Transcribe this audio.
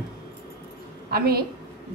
আমি।